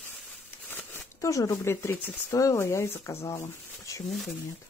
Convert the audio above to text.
Тоже рублей 30 стоило, я и заказала. Почему бы нет?